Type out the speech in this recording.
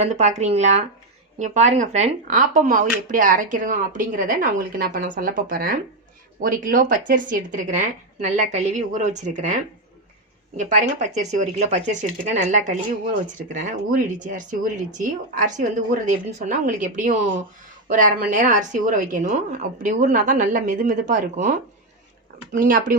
வந்து பார்க்குறீங்களா? இங்கே பாருங்கள் ஃப்ரெண்ட், ஆப்ப மாவு எப்படி அரைக்கிறோம் அப்படிங்கிறத நான் உங்களுக்கு இப்போ சொல்ல போகிறேன். 1 கிலோ பச்சரிசி எடுத்துருக்கிறேன். நல்லா கழுவி ஊற வச்சுருக்கிறேன். இங்கே பாருங்கள், பச்சரிசி 1 கிலோ பச்சரிசி எடுத்துருக்கேன். நல்லா கழுவி ஊற வச்சுருக்கிறேன். ஊறிடுச்சு, அரிசி ஊறிடுச்சு. அரிசி வந்து ஊறுறது எப்படின்னு சொன்னால் உங்களுக்கு எப்படியும் ஒரு அரை மணி நேரம் அரிசி ஊற வைக்கணும். அப்படி ஊறினா தான் நல்லா மெது மெதுப்பாக இருக்கும். நீங்கள் அப்படி